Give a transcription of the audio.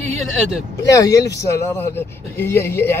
هي الأدب. لا هي نفسها، لا راه هي.